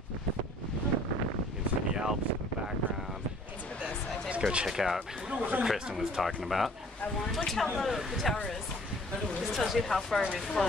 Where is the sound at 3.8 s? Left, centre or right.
Right.